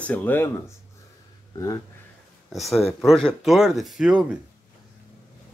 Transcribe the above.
Porcelanas, né? Esse projetor de filme.